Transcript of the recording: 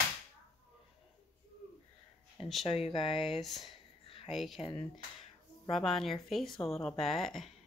and show you guys how you can rub on your face a little bit.